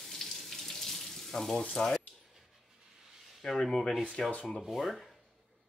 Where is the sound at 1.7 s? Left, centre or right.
Centre.